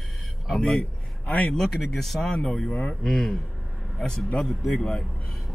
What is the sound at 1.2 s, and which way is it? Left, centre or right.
Speech, left.